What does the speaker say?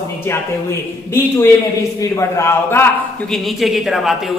नीचे आते हुए D to ए में भी स्पीड बढ़ रहा होगा, क्योंकि नीचे की तरफ आते हुए।